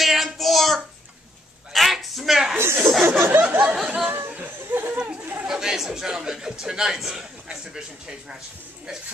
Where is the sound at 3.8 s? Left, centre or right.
Right.